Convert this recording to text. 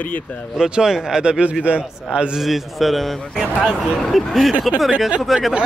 Bira çawan, eyda pîroz bîtin. Ezîzî, serê min. Xatireke, xatireke.